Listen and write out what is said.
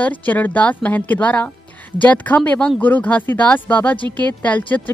चरणदास महंत के द्वारा जैतखंभ एवं गुरु घासीदास बाबा जी के तैलचित्र